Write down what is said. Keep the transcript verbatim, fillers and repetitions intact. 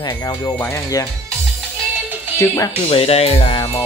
Hàng Audio bảy An Giang. Trước mắt quý vị đây là một.